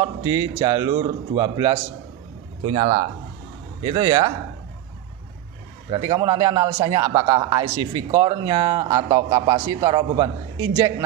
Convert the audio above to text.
Di jalur 12 itu nyala. Itu ya. Berarti kamu nanti analisanya apakah IC Vicor-nya atau kapasitor atau beban. Injek.